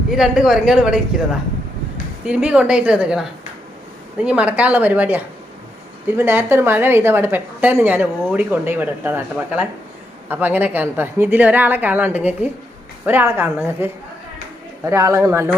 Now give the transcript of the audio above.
ഈ രണ്ട് കുരങ്ങുകൾ ഇവിടെ ഇരിക്കുന്നതാ. തിരുമ്പി കൊണ്ടുപോയിട്ട് നിൽക്കണ. ഇനി മടക്കാനുള്ള പരിപാടിയാ. തിരുമ്പി നേരത്തെ ഒരു മഴ പെയ്ത പാട് പെട്ടെന്ന് ഞാൻ ഓടിക്കൊണ്ടുപോയി ഇവിടെ ഇട്ടതാട്ടോ മക്കളെ. അപ്പം അങ്ങനെ കാണട്ടാ. ഇനി ഇതിലൊരാളെ കാണാണ്ട് നിങ്ങൾക്ക്, ഒരാളെ കാണണം നിങ്ങൾക്ക്. ഒരാളങ്ങ് നല്ല.